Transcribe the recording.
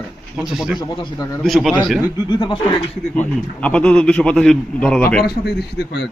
285 টাকা। 285 না? 2-4-5 টাকা এদিক সেদিক হয়। আপাতত 285 ধরা যাবে। আপনার সাথে এদিক সেদিক হয়।